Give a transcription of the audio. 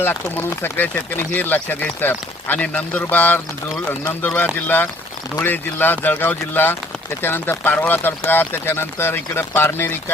लागतो, म्हणून सगळ्या शेतकऱ्यांनी हे लक्षात घ्यायचं. आणि नंदुरबार जिल्हा, धुळे जिल्हा, जळगाव जिल्हा, त्याच्यानंतर पारोळा तालुका, त्याच्यानंतर इकडं पारनेर.